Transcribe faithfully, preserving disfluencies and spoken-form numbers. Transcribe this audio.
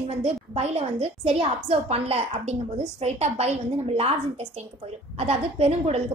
வந்து பைல வந்து சரியா அப்சர்வ் பண்ணல அப்படிங்கும்போது ஸ்ட்ரைட்டாக பைல் வந்து நம்ம லார்ஜ் இன்டெஸ்டைனுக்கு போயிடும், அதாவது பெருங்குடலுக்கு.